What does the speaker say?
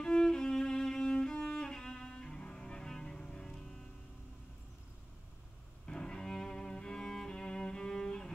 (no speech)